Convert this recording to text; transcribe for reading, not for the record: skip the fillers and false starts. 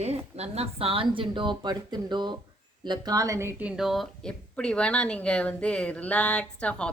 நல்லா சாஞ்சுண்டோ படுத்துண்டோ இல்லை காலை நீட்டிண்டோ எப்படி வேணால் நீங்கள் வந்து ரிலாக்ஸ்டாக.